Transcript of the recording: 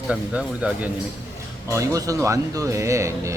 답니다. 우리 나기현님이. 이곳은 완도에 이제